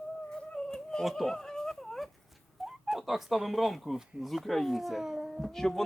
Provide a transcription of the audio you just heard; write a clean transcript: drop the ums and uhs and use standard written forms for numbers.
Отак. Отак ставимо рамку з українця, щоб вона.